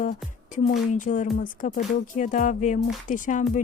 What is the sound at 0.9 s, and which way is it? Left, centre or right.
Music, left.